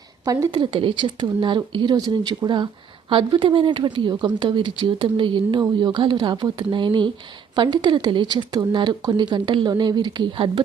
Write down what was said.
పండితులు తెలియజేస్తూ ఉన్నారు. ఈ రోజు నుంచి కూడా అద్భుతమైనటువంటి యోగంతో వీరి జీవితంలో ఎన్నో యోగాలు రాబోతున్నాయని పండితులు తెలియజేస్తూ ఉన్నారు. కొన్ని గంటల్లోనే వీరికి అద్భుత